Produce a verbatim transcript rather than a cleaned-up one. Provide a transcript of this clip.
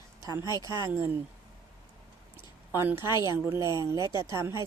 ทำให้ค่าเงิน อ่อนค่าอย่างรุนแรง และจะทำให้